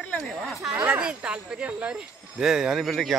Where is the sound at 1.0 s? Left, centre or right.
Centre.